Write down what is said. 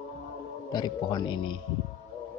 dari pohon ini.